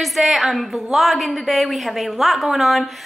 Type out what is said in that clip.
Thursday. I'm vlogging today. We have a lot going on.